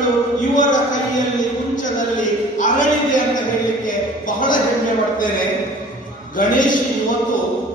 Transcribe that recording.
ಇವರ ಕೈಯಲ್ಲಿ ಕುಂಚದಲ್ಲಿ ಅರಳಿದೆ ಅಂತ ಹೇಳಲಿಕ್ಕೆ ಬಹಳ ಹೆಮ್ಮೆ ಪಡ್ತೇನೆ. ಗಣೇಶ್ ಇವತ್ತು.